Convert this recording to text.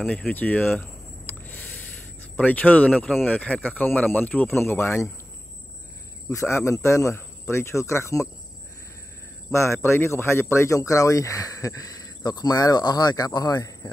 នេះគឺជាព្រៃឈើនៅក្នុងខេត្តកោះកុង បាទ តំបន់ជួរភ្នំក្រវាញ គឺស្អាតមែនទែន បាទ ព្រៃឈើក្រាស់ខ្មឹក បាទ។ ព្រៃនេះក៏ប្រហែលជាព្រៃចុងក្រោយស្រុកខ្មែរអស់ហើយ កាប់អស់ហើយ។